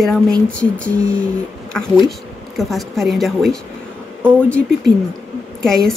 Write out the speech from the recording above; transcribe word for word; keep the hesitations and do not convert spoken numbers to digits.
Geralmente de arroz, que eu faço com farinha de arroz, ou de pepino, que aí é